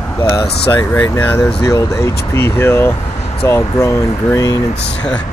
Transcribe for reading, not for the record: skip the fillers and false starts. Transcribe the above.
site right now. There's the old HP Hill. It's all growing green. It's